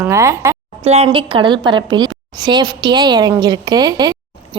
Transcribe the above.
Atlantic கடல் பரப்பில் சேஃப்டியாக இறங்கியிருக்கு.